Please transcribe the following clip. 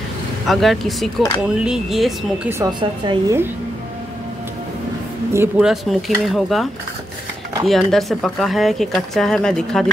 अगर किसी को ओनली ये स्मोकी सॉसर चाहिए, ये पूरा स्मोकी में होगा। ये अंदर से पका है कि कच्चा है मैं दिखा।